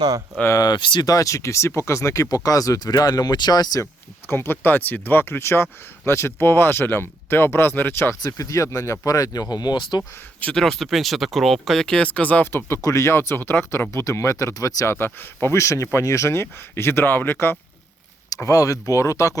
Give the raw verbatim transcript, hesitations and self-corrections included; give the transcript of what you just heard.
Е, Всі датчики, всі показники показують в реальному часі. В комплектації два ключа. Значить, по важелям Т-образний рычаг — це під'єднання переднього мосту, чотирьохступенчата коробка, як я і сказав, тобто колія у цього трактора буде метр двадцять. Повишені, поніжені, гідравліка, вал відбору. Також.